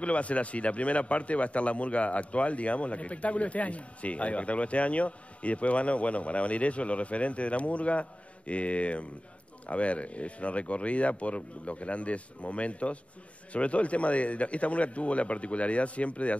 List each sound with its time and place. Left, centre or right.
0.0 s speech: left